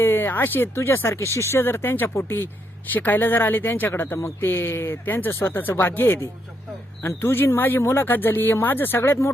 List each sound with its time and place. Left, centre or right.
0.0 s speech: left